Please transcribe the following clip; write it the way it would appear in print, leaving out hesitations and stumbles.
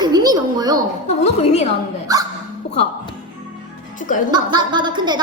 윙이 나온 거예요. 나 모노클 윙이 나왔는데. 포카. 줄까요? 나 근데.